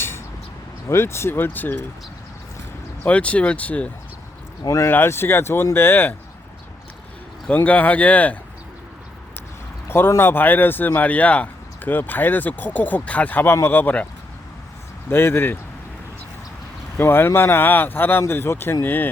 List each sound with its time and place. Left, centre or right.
0.9 s speech: left
3.0 s speech: centre
4.6 s speech: left
4.9 s speech: left
7.5 s speech: centre
9.9 s speech: left
15.1 s speech: left
17.0 s speech: left